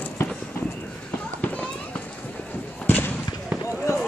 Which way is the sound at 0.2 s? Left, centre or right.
Left.